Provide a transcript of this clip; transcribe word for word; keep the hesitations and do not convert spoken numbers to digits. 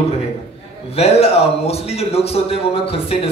रहेगा? Well, mostly जो looks होते हैं वो मैं खुद से।